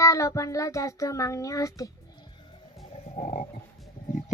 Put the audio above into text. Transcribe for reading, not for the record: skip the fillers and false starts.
लोकांना जास्त मागणी असते.